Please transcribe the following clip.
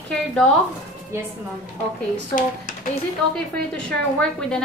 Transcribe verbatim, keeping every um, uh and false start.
Care dog? Yes, ma'am. Okay, so is it okay for you to share work with the